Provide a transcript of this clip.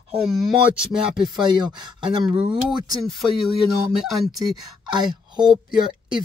How much me happy for you. And I'm rooting for you, you know, my auntie. I hope your